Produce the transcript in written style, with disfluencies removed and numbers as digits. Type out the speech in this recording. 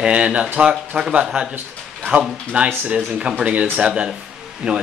And talk about how nice it is and comforting it is to have that, you know,